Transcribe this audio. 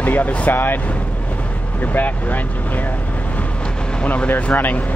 The other side, your back, your engine here. One over there is running.